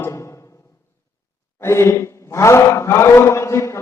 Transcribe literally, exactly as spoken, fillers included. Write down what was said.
आणि भार भारवर म्हणजे.